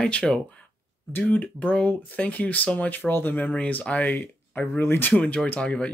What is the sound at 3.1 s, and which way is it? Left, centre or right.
Speech, left.